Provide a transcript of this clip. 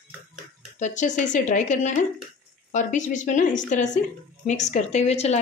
तो अच्छे से इसे ड्राई करना है और बीच बीच में ना इस तरह से मिक्स करते हुए चलाना।